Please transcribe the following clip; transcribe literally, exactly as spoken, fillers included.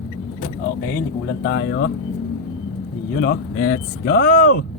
Okay, likulan tayo. Yun oh, let's go!